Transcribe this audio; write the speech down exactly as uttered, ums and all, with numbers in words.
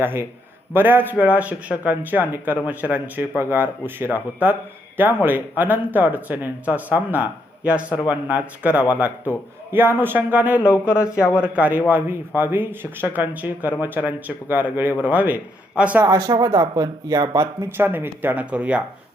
आहे. बऱ्याच वेळा शिक्षकांचे आणि कर्मचाऱ्यांचे पगार उशिरा होतात, त्यामुळे अनंत अडचणींचा सामना या सर्वांनाच करावा लागतो. या अनुषंगाने लवकरच यावर कार्यवाही व्हावी, शिक्षकांचे कर्मचाऱ्यांचे पगार वेळेवर व्हावे असा आशावाद आपण या बातमीच्या निमित्तानं करूया.